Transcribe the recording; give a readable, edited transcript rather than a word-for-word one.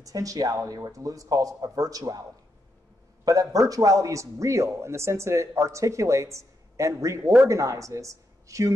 Potentiality, or what Deleuze calls a virtuality. But that virtuality is real in the sense that it articulates and reorganizes human